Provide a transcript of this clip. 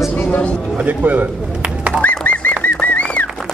A děkujeme.